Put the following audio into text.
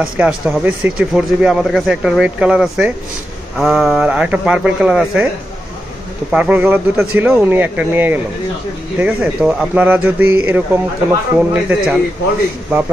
আজকে আসতে হবে। 64 জিবি আমাদের কাছে একটা রেড কালার আছে আর আরেকটা পার্পল কালার আছে। তো পার্পল কালার দুটো ছিল, উনি একটা নিয়ে গেল, ঠিক আছে। তো আপনারা যদি এরকম কোনো ফোন নিতে চান বা আপনারা